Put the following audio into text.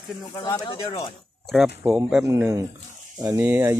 ขึ้นนุกันว่าไปตัวเดียวรอด ครับผมแป๊บหนึ่ง อันนี้อายุ